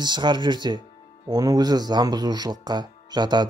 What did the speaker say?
Шығарып жіберсе, оның өзі заң бұзушылыққа жатады.